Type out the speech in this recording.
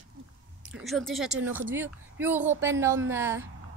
Zo meteen zetten we nog het wiel erop en dan.